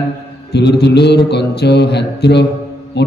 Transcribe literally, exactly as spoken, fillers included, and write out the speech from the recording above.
Dulur-dulur konco hadroh.